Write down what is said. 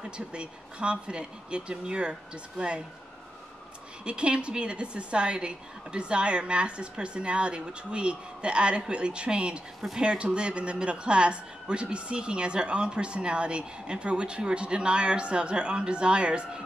Provocatively confident yet demure display. It came to be that the society of desire masked this personality which we, the adequately trained, prepared to live in the middle class, were to be seeking as our own personality, and for which we were to deny ourselves our own desires.